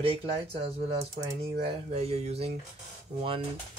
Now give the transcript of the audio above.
Brake lights, as well as for anywhere where you're using one